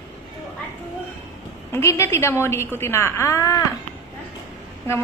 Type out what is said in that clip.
Mungkin dia tidak mau diikutin AA. Nggak.